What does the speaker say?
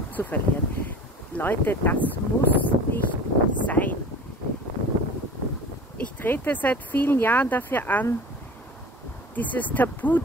Zu verlieren. Leute, das muss nicht sein. Ich trete seit vielen Jahren dafür an, dieses Tabu.